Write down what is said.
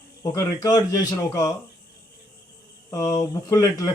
ఒక రికార్డ్ చేసిన ఒక బుక్లెట్.